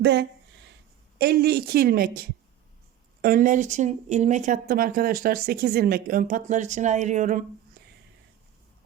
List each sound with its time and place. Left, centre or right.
0.0 s speech: right